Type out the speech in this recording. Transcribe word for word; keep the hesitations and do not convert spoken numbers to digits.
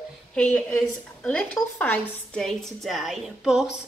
He is a little feisty today, but